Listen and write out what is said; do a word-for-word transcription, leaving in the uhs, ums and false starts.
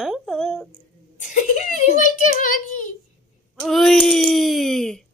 Igual que Rocky. Uy.